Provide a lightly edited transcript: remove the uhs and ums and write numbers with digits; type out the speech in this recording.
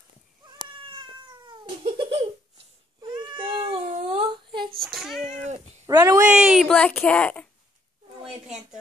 Oh, that's cute. Run away, black cat. Run away, Panther.